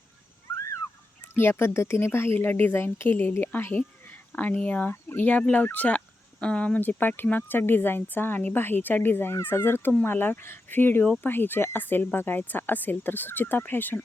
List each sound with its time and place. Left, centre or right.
0.4 s a sound: left
1.4 s speech: left; by 6.7 s centre
6.7 s speech: left